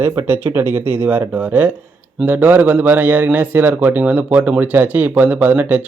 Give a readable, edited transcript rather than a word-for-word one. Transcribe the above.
இப்போ டச் அடிக்கிறது இது வேறு டோரு. இந்த டோருக்கு வந்து பார்த்தீங்கன்னா ஏற்கனவே சீலர் கோட்டிங் வந்து போட்டு முடிச்சாச்சு. இப்போ வந்து பார்த்தீங்கன்னா டச்.